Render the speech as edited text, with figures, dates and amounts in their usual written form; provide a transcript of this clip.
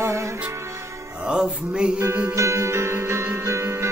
Of me.